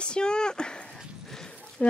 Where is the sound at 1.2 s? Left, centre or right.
Centre.